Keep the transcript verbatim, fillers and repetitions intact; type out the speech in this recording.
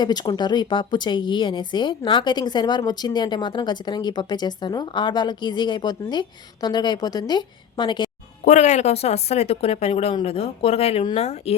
చేపించుకుంటారు ఈ పప్పు చెయ్యి అనేసి. నాకైతే ఇంక శనివారం వచ్చింది అంటే మాత్రం ఖచ్చితంగా ఈ పప్పే చేస్తాను. ఆడవాళ్ళకి ఈజీగా అయిపోతుంది, తొందరగా అయిపోతుంది. మనకి కూరగాయల కోసం అస్సలు ఎత్తుక్కునే పని కూడా ఉండదు. కూరగాయలు ఉన్నా.